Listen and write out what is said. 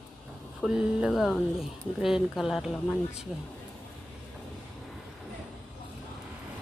ఫుల్గా ఉంది గ్రీన్ కలర్లో మంచిగా.